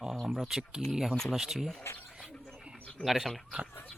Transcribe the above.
আমরা হচ্ছে কি এখন চলে আসছি ঘাটের সামনে।